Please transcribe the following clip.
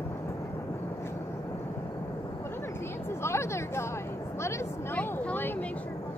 What other dances are there, guys? Let us know. Wait, tell them to make sure.